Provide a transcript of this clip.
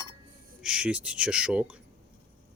6 чашок.